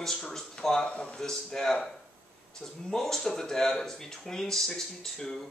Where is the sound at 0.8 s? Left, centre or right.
Centre.